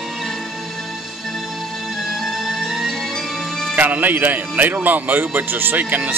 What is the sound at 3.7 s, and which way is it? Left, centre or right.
Speech, right.